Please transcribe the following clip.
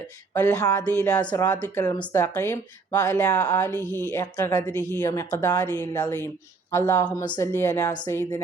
വൽ ഹാദി ഇലാ സിറാത്തിക്കൽ മുസ്തഖീം വഅലാ ആലിഹി ഹഖ ഖദ്രിഹി വമിഖ്ദാരിഹിൽ അളീം. അല്ലാഹുമ്മ സല്ലി അലാ സയ്യിദിനാ.